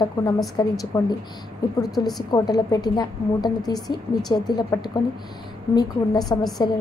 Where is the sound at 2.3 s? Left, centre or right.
Centre.